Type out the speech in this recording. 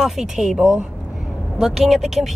Coffee table, looking at the computer.